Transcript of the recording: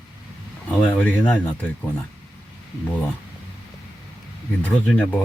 Але оригінальна та ікона була. Відродження.